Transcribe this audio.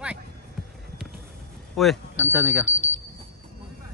Ui, chạm chân rồi kìa.